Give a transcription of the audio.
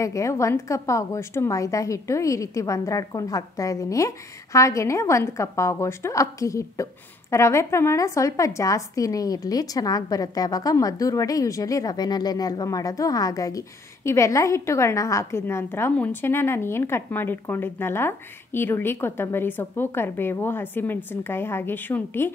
ಹಾಗೆ 1 ಕಪ್ ಆಗುವಷ್ಟು ಮೈದಾ ಹಿಟ್ಟು ಈ ರೀತಿ ಒಂದ್ರಾಡ್ಕೊಂಡು ಹಾಕ್ತಾಯಿದ್ದೀನಿ. ಹಾಗೆಯೇ 1 ಕಪ್ ಆಗುವಷ್ಟು ಅಕ್ಕಿ ಹಿಟ್ಟು. ರವೆ ಪ್ರಮಾಣ ಸ್ವಲ್ಪ ಜಾಸ್ತಿನೇ ಇರಲಿ, ಚೆನ್ನಾಗಿ ಬರುತ್ತೆ. ಆವಾಗ ಮದ್ದೂರು ವಡೆ ಯೂಶ್ವಲಿ ರವೆನಲ್ಲೇ ಅಲ್ವಾ ಮಾಡೋದು. ಹಾಗಾಗಿ ಇವೆಲ್ಲ ಹಿಟ್ಟುಗಳನ್ನ ಹಾಕಿದ ನಂತರ ಮುಂಚೆನೇ ನಾನು ಏನು ಕಟ್ ಮಾಡಿಟ್ಕೊಂಡಿದ್ನಲ್ಲ, ಈರುಳ್ಳಿ, ಕೊತ್ತಂಬರಿ ಸೊಪ್ಪು, ಕರಿಬೇವು, ಹಸಿಮೆಣಸಿನ್ಕಾಯಿ ಹಾಗೆ ಶುಂಠಿ.